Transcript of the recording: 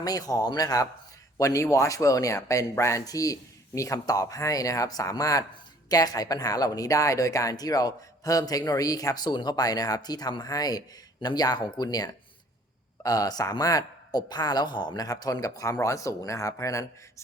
ไม่หอมนะครับ วันนี้ Washwell เนี่ยเป็นแบรนด์ที่มีคำตอบให้นะครับ สามารถแก้ไขปัญหาเหล่านี้ได้ โดยการที่เราเพิ่มเทคโนโลยีแคปซูลเข้าไปนะครับ ที่ทำให้น้ำยาของคุณเนี่ย สามารถอบผ้าแล้วหอมนะครับ ทนกับความร้อนสูงนะครับ เพราะฉะนั้น